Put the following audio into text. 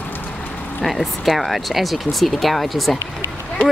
Right, this is the garage. As you can see, the garage is a